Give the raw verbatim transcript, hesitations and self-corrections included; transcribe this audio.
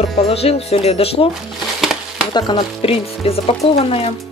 Положил, все ли дошло. Вот так она, в принципе, запакованная.